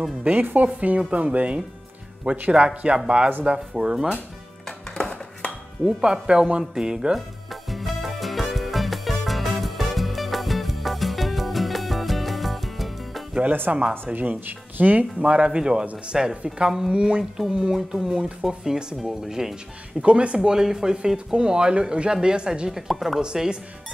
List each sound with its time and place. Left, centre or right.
0.4 s speech: right
0.7 s speech: right
4.9 s music: left
5.9 s speech: right
7.7 s music: centre
13.7 s speech: right
14.0 s speech: right
15.2 s speech: right
17.7 s speech: centre
18.1 s speech: right
20.0 s speech: right
22.7 s speech: centre
23.2 s speech: centre